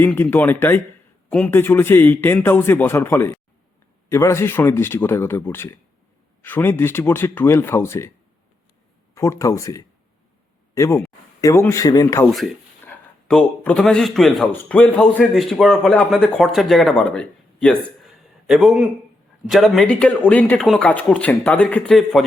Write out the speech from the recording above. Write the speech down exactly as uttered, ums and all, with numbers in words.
দিন কিন্তু অনেকটাই কমতে চলেছে এই টেন্থ হাউসে বসার ফলে। এবার আসি শনির দৃষ্টি কোথায় কোথায় পড়ছে। শনির দৃষ্টি পড়ছে টুয়েলভ হাউসে, ফোর্থ হাউসে এবং এবং সেভেন্থ হাউসে। তো প্রথমে আসি twelve house. Twelve হাউসে দৃষ্টি পড়ার ফলে আপনাদের খরচার জায়গাটা বাড়বে, ইয়েস। এবং যারা মেডিকেল ওরিয়েন্টেড কোনো কাজ করছেন তাদের ক্ষেত্রে।